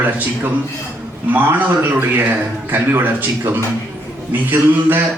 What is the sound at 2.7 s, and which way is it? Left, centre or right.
A man's voice, right.